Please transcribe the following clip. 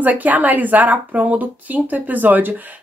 Aqui analisar a promo do quinto episódio.